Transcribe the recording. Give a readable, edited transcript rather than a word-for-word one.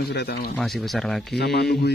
Masih besar lagi.